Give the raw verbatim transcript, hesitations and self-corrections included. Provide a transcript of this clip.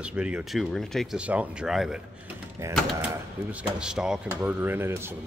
This video too, we're gonna take this out and drive it, and uh, we've just got a stall converter in it. It's a